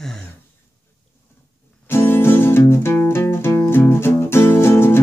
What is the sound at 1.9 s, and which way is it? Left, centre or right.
Music, left.